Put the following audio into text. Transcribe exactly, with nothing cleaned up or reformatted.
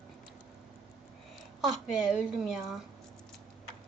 Ah be, öldüm ya.